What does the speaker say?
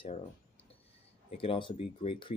Tarot. It could also be great.